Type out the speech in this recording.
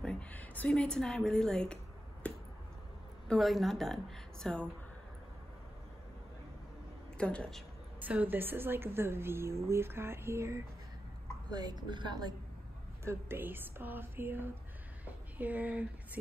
My suitemates and I really like, but we're like not done. So don't judge. So this is like the view we've got here. Like we've got like the baseball field here.